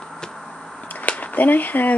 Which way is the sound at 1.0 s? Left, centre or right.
Left.